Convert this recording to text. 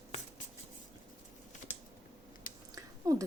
Ну,